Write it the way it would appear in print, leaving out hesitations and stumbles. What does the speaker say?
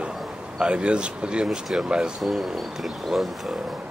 Às vezes podíamos ter mais um tripulante.